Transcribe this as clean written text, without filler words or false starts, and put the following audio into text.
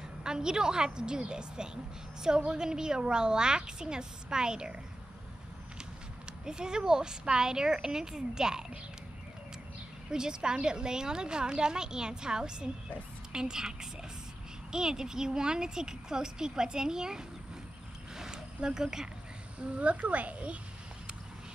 You don't have to do this thing. So we're going to be relaxing a spider. This is a wolf spider and it's dead. We just found it laying on the ground at my aunt's house in Texas. And if you want to take a close peek what's in here, look away.